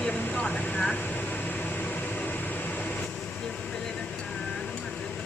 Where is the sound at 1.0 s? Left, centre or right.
Left.